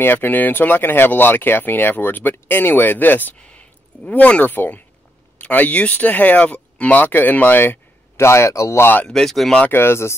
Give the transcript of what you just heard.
The afternoon, so I'm not going to have a lot of caffeine afterwards. But anyway, this, wonderful. I used to have maca in my diet a lot. Basically, maca is a